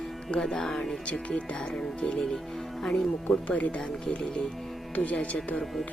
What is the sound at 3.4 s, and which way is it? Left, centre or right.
Music, left.